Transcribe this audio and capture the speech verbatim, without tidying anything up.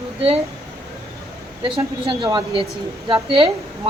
বিরুদ্ধে election petition জমা দিয়েছি, যাতে।